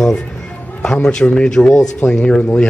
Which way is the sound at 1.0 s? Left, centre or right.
Centre.